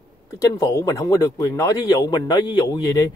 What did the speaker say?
Cái chính phủ mình không có được quyền nói. Thí dụ mình nói ví dụ gì đi.